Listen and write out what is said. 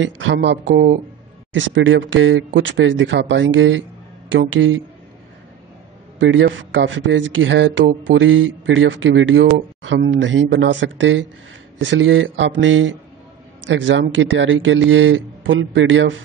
हम आपको इस पीडीएफ के कुछ पेज दिखा पाएंगे, क्योंकि पीडीएफ काफ़ी पेज की है तो पूरी पीडीएफ की वीडियो हम नहीं बना सकते। इसलिए आपने एग्ज़ाम की तैयारी के लिए फुल पीडीएफ।